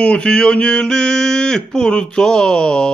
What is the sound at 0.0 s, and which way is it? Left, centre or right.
Mantra, left.